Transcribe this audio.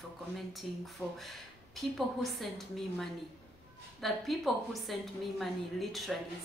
For commenting, for people who sent me money. The people who sent me money literally.